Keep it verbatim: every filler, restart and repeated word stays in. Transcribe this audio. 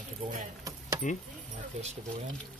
To go in. Hmm? You want this to go in?